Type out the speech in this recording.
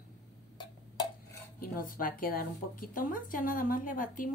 Y nos va a quedar un poquito más, ya nada más le batimos.